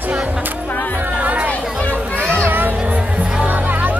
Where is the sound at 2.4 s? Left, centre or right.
Right.